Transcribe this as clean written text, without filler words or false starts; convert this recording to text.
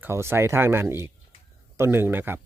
เขาใส่ทางนั้นอีก ต้นหนึ่งนะครับ